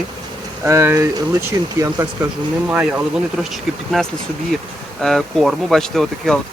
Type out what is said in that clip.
Личинки, я вам так скажу, немає, але вони трошечки піднесли собі корму. Бачите, отаке от.